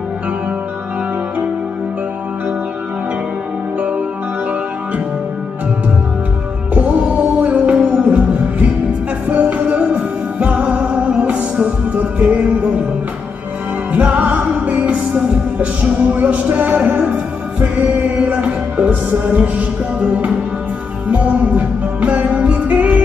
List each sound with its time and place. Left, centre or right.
6.7 s music: right
13.9 s music: right